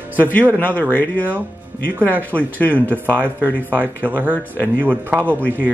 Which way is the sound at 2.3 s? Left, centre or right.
Right.